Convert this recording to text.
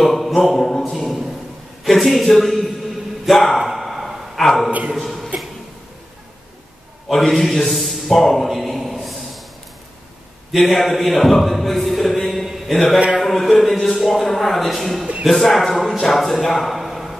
Normal routine? Continue to leave God out of the picture? Or did you just fall on your knees? Didn't have to be in a public place. It could have been in the bathroom. It could have been just walking around that you decide to reach out to God.